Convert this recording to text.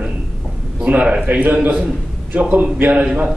문화랄까 이런 것은 조금 미안하지만.